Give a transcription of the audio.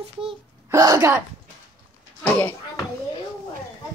Oh God. Okay. I'm a little worm.